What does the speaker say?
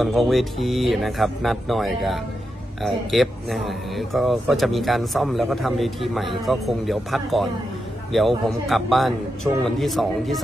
วนของเวทีนะครับ นัดหน่อยก็ เก็บนะฮะก็จะมีการซ่อมแล้วก็ทำเวทีใหม่ก็คงเดี๋ยวพักก่อน เดี๋ยวผมกลับบ้านช่วงวันที่ 2 ที่